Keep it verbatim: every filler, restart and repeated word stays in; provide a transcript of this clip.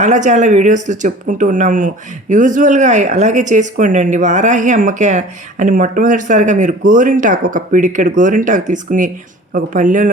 చాలా చాలా వీడియోస్లో చెప్పుకుంటూ ఉన్నాము. యూజువల్గా అలాగే చేసుకోండి అండి. వారాహి అమ్మకే అని మొట్టమొదటిసారిగా మీరు గోరింటాకు ఒక పిడికెడు గోరింటాకు తీసుకుని ఒక పళ్ళెంలో.